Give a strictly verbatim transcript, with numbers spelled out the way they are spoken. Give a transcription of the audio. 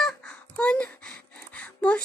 Anne. Boş.